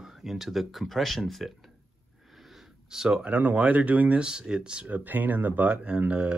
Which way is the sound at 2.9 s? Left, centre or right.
Centre.